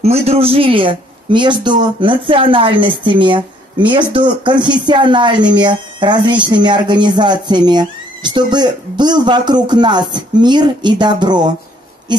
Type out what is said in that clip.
Мы дружили между национальностями, между конфессиональными различными организациями, чтобы был вокруг нас мир и добро. И